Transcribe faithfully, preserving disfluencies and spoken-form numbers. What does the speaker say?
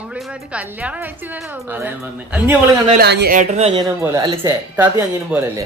Complement കല്യാണം കഴിച്ചതന്നെ തോന്നുന്നു. അതാ ഞാൻ പറഞ്ഞെ. ഇനി നമ്മള് കണ്ടാലും അനിയ ഏട്ടനും അനിയനും പോലെ അല്ല, ചേ താത്തി അനിയനും പോലെ അല്ലേ?